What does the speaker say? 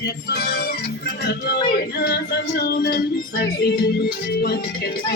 ยดฟ้าพระธาตุลอยหาสามเงานั้นศักดิ์สิทธิ์วัดแก่น